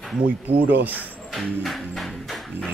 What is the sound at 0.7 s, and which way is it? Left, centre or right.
Speech, right.